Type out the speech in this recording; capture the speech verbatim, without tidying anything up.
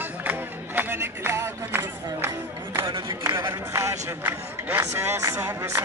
Comme un éclat, comme une fronde, nous donne du cœur à l'outrage. Dansons ensemble.